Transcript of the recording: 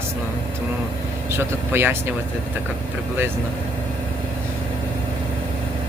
Тому що тут пояснювати, так як приблизно.